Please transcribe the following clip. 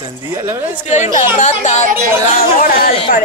Sandía. La verdad es que hay una rata voladora.